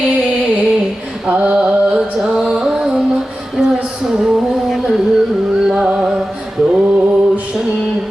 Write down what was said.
आ जाना रसूल अल्लाह रोशन।